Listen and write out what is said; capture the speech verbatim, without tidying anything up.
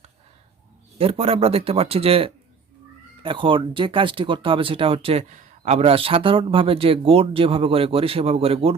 এরপরে আমরা দেখতে পাচ্ছি যে এখন যে কাজটি করতে হবে সেটা হচ্ছে আমরা সাধারণভাবে যে গুণ যেভাবে করে করি সেভাবে করে গুণ।